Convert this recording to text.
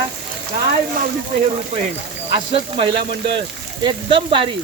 काय माऊलीचं हे रूप आहे. असंच महिला मंडळ एकदम भारी.